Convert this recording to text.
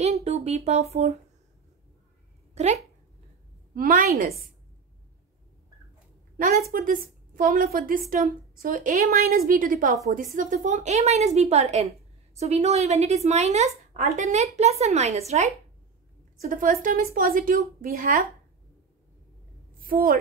Into b power 4, correct? Minus. Now let's put this formula for this term. So a minus b to the power 4. This is of the form a minus b power n. So we know when it is minus, alternate plus and minus, right? So the first term is positive. We have 4.